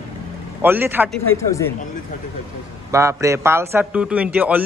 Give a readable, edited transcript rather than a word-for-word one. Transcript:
Only 35,000? Only 35,000. বাপৰে, Pulsar 220 only.